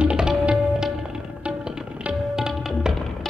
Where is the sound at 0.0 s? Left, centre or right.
Right; by 2.9 s centre.